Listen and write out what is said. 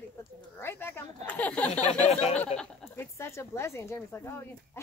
He puts me right back on the pad. It's such a blessing. And Jeremy's like, oh, yeah.